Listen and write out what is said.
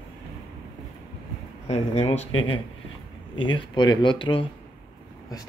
Vale, tenemos que ir por el otro. Hasta.